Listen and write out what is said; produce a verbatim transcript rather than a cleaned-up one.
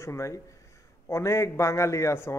শোনাই। অনেক বাঙালি আছে।